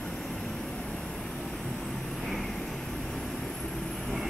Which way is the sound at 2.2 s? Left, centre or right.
Centre.